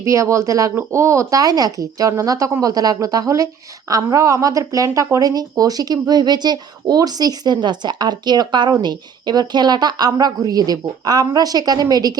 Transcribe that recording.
দিব্যা বলতে লাগলো, ও তাই নাকি? চন্দনা তখন বলতে লাগলো, তাহলে আমরাও আমাদের প্ল্যানটা করে নিই। কৌশিকী ভেবেছে ওর সিক্স সেন্স আছে আর কারণে এবার খেলাটা আমরা ঘুরিয়ে দেব, আমরা সেখানে মেডিকেল।